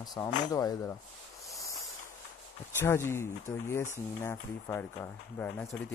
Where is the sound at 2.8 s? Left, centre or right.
Centre.